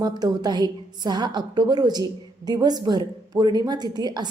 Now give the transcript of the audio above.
समाप्त होत आहे. 6 ऑक्टोबर रोजी दिवसभर पौर्णिमा तिथी.